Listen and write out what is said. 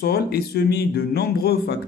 Sol est soumis de nombreux facteurs.